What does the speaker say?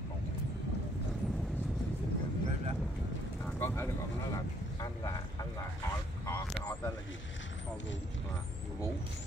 Con hỏi là con nói là anh là họ, cái họ tên là gì? Họ Vũ. À, Vũ.